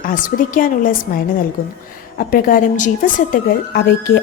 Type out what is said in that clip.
ആസ്വദിക്കാനുള്ള സ്മരണ നൽകുന്നു. അപ്രകാരം ജീവസത്തകൾ അവയ്ക്ക്